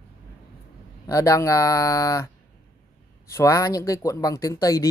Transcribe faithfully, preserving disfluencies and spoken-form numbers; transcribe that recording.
Đang à, xóa những cái cuộn băng tiếng Tây đi.